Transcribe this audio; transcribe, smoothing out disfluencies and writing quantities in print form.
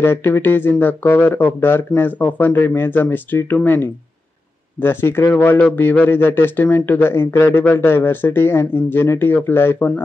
Their activities in the cover of darkness often remains a mystery to many. The secret world of beaver is a testament to the incredible diversity and ingenuity of life on